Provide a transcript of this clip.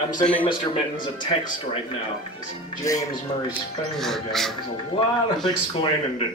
I'm sending Mr. Mittens a text right now. This James Murray Spangler guy has a lot of explaining to